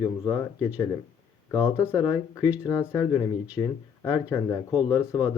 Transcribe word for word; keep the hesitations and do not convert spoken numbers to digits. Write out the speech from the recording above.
Videomuza geçelim. Galatasaray kış transfer dönemi için erkenden kolları sıvadı.